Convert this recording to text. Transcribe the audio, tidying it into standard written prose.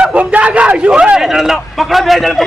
ભૂમતા કાકા, શું હે? બે જણ લાવ, પકડો બે જણ.